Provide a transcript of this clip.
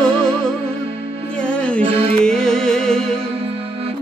Bien juré.